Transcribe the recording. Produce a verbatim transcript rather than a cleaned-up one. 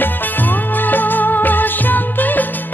ও সঙ্গী।